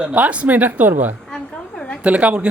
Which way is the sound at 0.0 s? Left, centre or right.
Right.